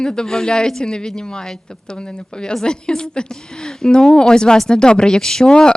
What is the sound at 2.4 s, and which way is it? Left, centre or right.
Speech, centre.